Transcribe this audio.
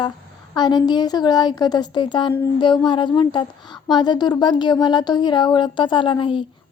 आनंदी हे सगळं ऐकत असते. चांगदेव महाराज म्हणतात, माझं दुर्भाग्य, मला तो हिरा ओळखताच आला नाही.